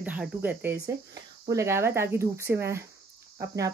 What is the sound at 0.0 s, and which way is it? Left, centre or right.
Speech, centre.